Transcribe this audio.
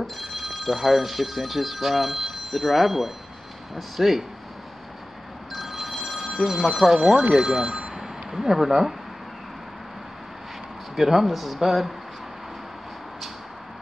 They're higher than 6 inches from the driveway. Let's see. This is my car warranty again. You never know. Good home, this is Bud.